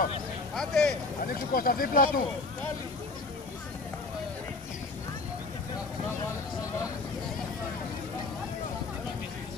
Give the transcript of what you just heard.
Άντε! Ανοίξου Κώστα δίπλα του.